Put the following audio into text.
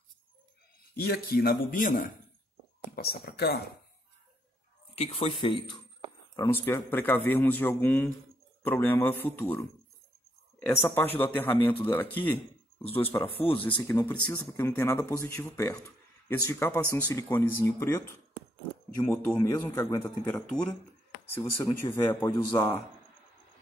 E aqui na bobina, vou passar para cá, o que que foi feito? Para nos precavermos de algum problema futuro. Essa parte do aterramento dela aqui, os dois parafusos, esse aqui não precisa porque não tem nada positivo perto. Esse de cá passa um siliconezinho preto, de motor mesmo, que aguenta a temperatura. Se você não tiver, pode usar